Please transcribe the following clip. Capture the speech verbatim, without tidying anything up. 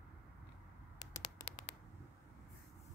(no speech)